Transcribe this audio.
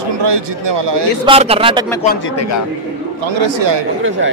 जीतने वाला है। इस बार कर्नाटक में कौन जीतेगा? कांग्रेस ही आएगा।